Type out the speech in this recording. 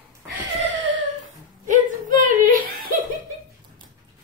It's funny.